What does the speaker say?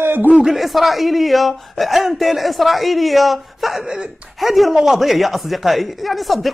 جوجل إسرائيلية، انتل إسرائيلية. هذه المواضيع يا أصدقائي يعني صدقوني.